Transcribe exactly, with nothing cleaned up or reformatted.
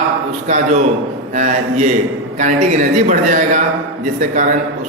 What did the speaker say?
उसका जो ये काइनेटिक एनर्जी बढ़ जाएगा, जिसके कारण।